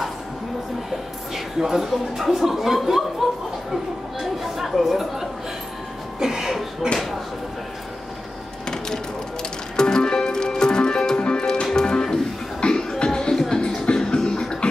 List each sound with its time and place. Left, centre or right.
1.3 s speech: centre
4.2 s chatter: centre
6.1 s music: centre
8.6 s music: centre
13.0 s a sound: centre
13.8 s music: centre